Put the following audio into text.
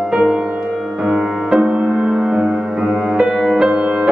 (no speech)